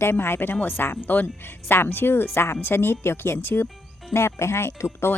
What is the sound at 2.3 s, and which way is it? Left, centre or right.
Speech, left.